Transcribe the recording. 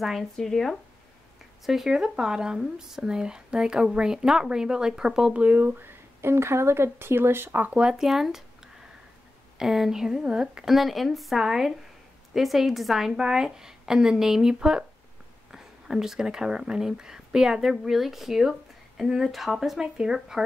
Design Studio. So here are the bottoms, and they like a rain, not rainbow, like purple, blue, and kind of like a tealish aqua at the end. And here they look. And then inside, they say designed by, and the name you put. I'm just going to cover up my name. But yeah, they're really cute. And then the top is my favorite part.